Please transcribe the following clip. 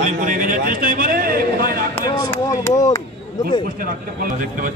করে এগিয়ে যাওয়ার চেষ্টা এবারে কোথায় রাখলেন? গোল গোল। গোল পোস্টে রাখতে পারলেন। দেখতে পাচ্ছি।